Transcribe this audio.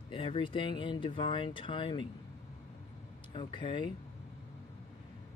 Everything in divine timing. Okay?